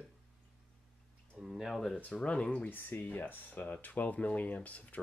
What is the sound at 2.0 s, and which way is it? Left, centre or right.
Speech, left.